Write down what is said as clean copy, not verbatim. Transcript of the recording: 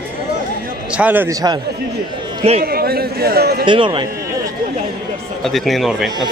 شحال هذه؟ شحال؟ 42. هذه 42.